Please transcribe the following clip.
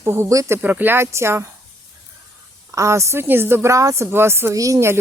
Погубити прокляття. А сутність добра — це благословіння.